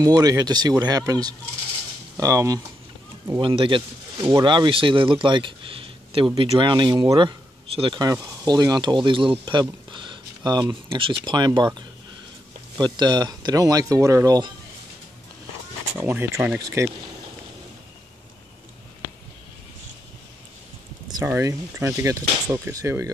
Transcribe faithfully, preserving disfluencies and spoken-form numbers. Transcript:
Water here to see what happens um, when they get water. Obviously they look like they would be drowning in water, so they're kind of holding onto all these little peb, um, actually it's pine bark, but uh, they don't like the water at all. Got one here trying to escape. Sorry, I'm trying to get this to focus. Here we go.